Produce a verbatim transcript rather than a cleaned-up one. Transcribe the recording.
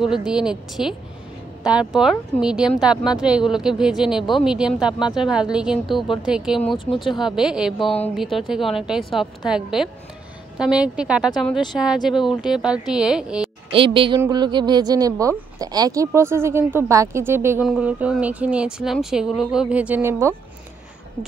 দিয়ে নিচ্ছি। তারপর মিডিয়াম তাপমাত্রায় এগুলোকে ভেজে নেব। মিডিয়াম তাপমাত্রায় ভাজলে কিন্তু উপর থেকে মুচমুচে হবে এবং ভিতর থেকে অনেকটাই সফট থাকবে। তো আমি একটি কাঁটা চামচের সাহায্যে উল্টিয়ে পাল্টিয়ে এই এই বেগুনগুলোকে ভেজে নেব। তো একই প্রসেসে কিন্তু বাকি যে বেগুনগুলোকেও মেখে নিয়েছিলাম সেগুলোকেও ভেজে নেব।